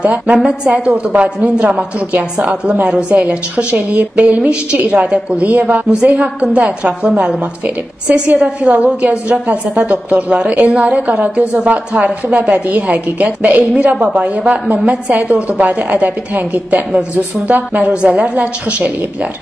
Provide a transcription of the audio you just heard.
Məmməd Səid Ordubadinin dramaturqiyası adlı məruzə ilə çıxış eləyib və elmi işçi İradə Quliyeva muzey haqqında ətraflı məlumat verib. Sessiyada filologiya üzrə fəlsəfə doktorları Elnarə Qaragözova tarixi və bədii həqiqət və Elmira Babayeva Məmməd Səid Ordubadi ədəbi tənqiddə mövzusunda məruzələrlə çıxış eləyiblər.